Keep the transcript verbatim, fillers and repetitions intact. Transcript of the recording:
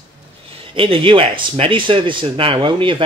In the U S, many services are now only available.